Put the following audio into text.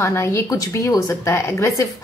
आना, ये कुछ भी हो सकता है। एग्रेसिव।